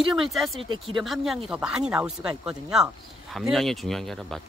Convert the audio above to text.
기름을 짰을 때 기름 함량이 더 많이 나올 수가 있거든요. 함량이 중요한 게 아니라 맛.